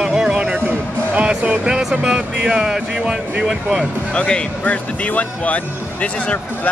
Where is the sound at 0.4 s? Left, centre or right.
Right.